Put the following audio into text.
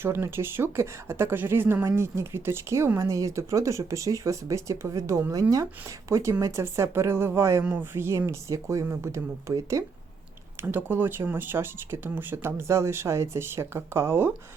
Чорну чи щуки, а також різноманітні квіточки у мене є до продажу, пишіть в особисті повідомлення. Потім ми це все переливаємо в ємність, якою ми будемо пити. Доколочуємо з чашечки, тому що там залишається ще какао.